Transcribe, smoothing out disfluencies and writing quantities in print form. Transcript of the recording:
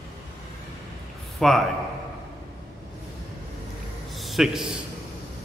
5, 6.